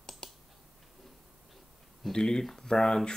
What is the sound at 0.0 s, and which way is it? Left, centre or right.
Computer keyboard, centre.